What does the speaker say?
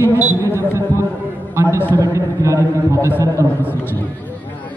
है junior Jamshedpur under 17 खिलाड़ी की फॉर्मेशन और उनकी सूची।